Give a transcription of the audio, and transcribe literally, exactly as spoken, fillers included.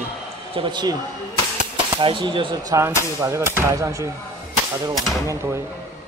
这个器，拆气就是插上去，把这个拆上去，把这个往前面推。